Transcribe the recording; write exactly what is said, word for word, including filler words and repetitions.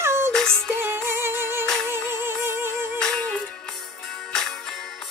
Understand.